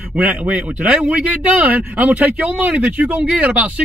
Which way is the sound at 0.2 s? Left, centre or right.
Centre.